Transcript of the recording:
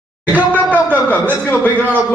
Come, come, come, come, come. Let's give a big round of applause.